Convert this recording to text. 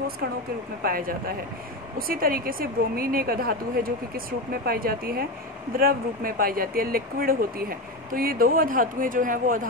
ठोस कणों के रूप में पाया जाता है। उसी तरीके से ब्रोमीन एक अधातु है जो कि किस रूप में पाई जाती है? द्रव रूप में पाई जाती है, लिक्विड होती है। तो ये दो अधातुएं जो हैं वो।